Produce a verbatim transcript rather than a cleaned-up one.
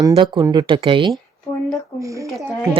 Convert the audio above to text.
పొందకుండుటకై పొందకుండుటకై.